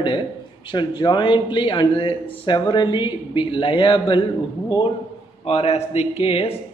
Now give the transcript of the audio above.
Shall jointly and severally be liable whole or as the case.